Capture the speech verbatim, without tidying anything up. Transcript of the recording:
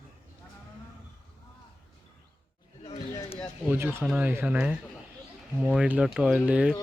অজুখানা এখানে, মহিলা টয়লেট।